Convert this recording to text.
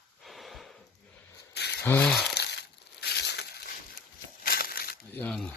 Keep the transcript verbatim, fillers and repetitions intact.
Ah. Ayan.